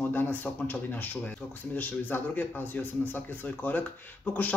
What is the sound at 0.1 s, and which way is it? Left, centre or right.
Speech, left.